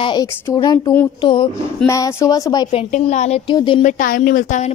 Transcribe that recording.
एक स्टूडेंट हूँ तो मैं सुबह सुबह ही पेंटिंग बना लेती हूँ, दिन में टाइम नहीं मिलता। मैंने।